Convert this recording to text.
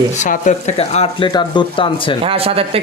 7 থেকে 8 লিটার দুধ টানছেন। হ্যাঁ, 7 থেকে।